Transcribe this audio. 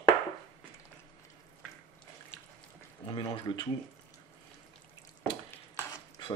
On mélange le tout. Une fois